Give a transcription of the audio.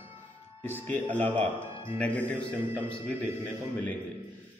इसके अलावा negative symptoms भी देखने को मिलेंगे।